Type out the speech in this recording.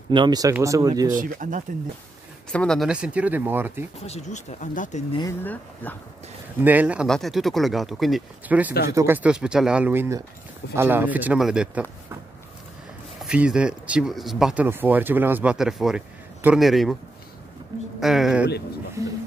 No, mi sa che forse vuol dire. Andate nel. Stiamo andando nel sentiero dei morti. Frase giusta, andate nel lago. Andate, è tutto collegato. Quindi spero sia piaciuto questo speciale Halloween alla Officina Maledetta. Fise, ci sbattono fuori, ci volevano sbattere fuori. Torneremo. Volevo sbattere.